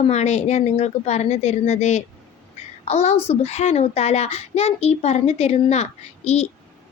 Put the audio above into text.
ഞാൻ നിങ്ങൾക്ക് പറഞ്ഞു തരുന്നത്. അള്ളാഹു സുബ്ഹാനഹു തആല ഞാൻ ഈ പറഞ്ഞു തരുന്ന ഈ